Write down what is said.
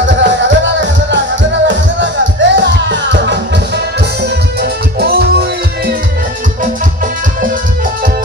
Cadera, cadera, cadera, cadera, cadera, cadera. Uy.